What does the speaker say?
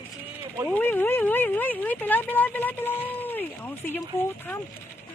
อุ้ยอุ้ยอุ้ยอุ้ยอุ้ยไปเลยไปเลยไปเลยไปเลยเอาสีชมพูทำ